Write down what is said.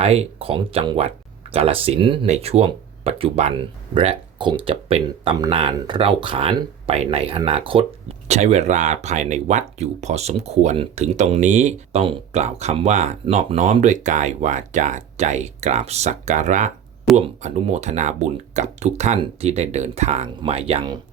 ของจังหวัดกาฬสินธุ์ในช่วงปัจจุบัน และคงจะเป็นตำนานเล่าขานไปในอนาคต ใช้เวลาภายในวัดอยู่พอสมควรถึงตรงนี้ต้องกล่าวคำว่านอบน้อมด้วยกายวาจาใจกราบสักการะ ร่วมอนุโมทนาบุญกับทุกท่านที่ได้เดินทางมายัง